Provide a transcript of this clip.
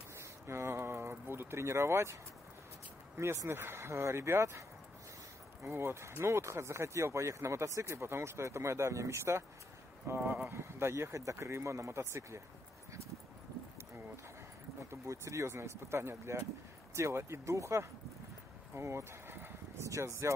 Буду тренировать местных ребят. Вот. Ну вот захотел поехать на мотоцикле, потому что это моя давняя мечта доехать до Крыма на мотоцикле. Вот. Это будет серьезное испытание для тела и духа. Вот. Сейчас взял.